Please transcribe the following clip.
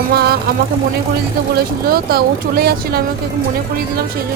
আমাকে মনে করিয়ে দিতে বলেছিল, তা ও চলে যাচ্ছিলো, আমি ওকে মনে করিয়ে দিলাম, সেই জন্য।